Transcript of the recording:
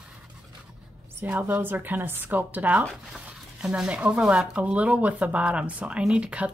See how those are kind of sculpted out? And then they overlap a little with the bottom, so I need to cut